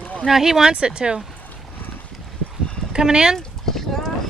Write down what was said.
No, he wants it to. Coming in?